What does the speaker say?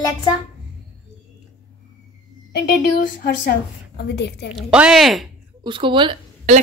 Alexa, introduce herself. अभी देखते हैं। ओए उसको बोल।